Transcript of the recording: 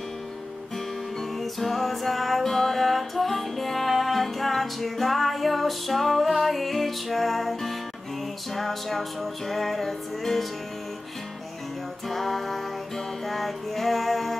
你坐在我的对面，看起来又瘦了一圈。你笑笑说，觉得自己没有太多改变。